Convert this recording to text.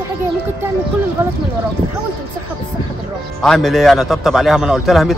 حاجة هي ممكن تعمل كل الغلط من وراك، حاول تنصحها بالصح بالراحة. اعمل إيه أنا؟ طبطب عليها؟ ما أنا قلت لها 100.